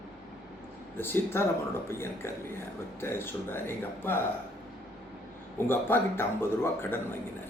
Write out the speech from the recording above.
இந்த சீதாராமனோட பையன் இருக்கார் இல்லையா, அவர்கிட்ட சொல்கிறார், எங்கள் அப்பா உங்கள் அப்பா கிட்ட 50 ரூபா கடன் வாங்கினார்.